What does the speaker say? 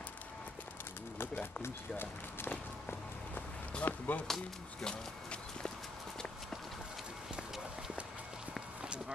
Ooh, look at that blue sky. Nothing but blue skies.